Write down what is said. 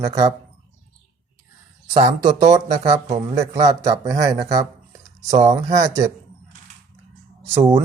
นะครับ3ตัวโต๊ดนะครับ ผมเลขคลาดจับไปให้นะครับ 257 0